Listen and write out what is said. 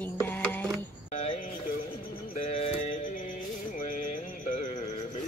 Đây. Chúng đề chí nguyện từ bi.